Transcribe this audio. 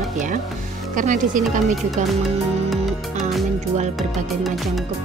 Ya. Karena di sini kami juga menjual berbagai macam.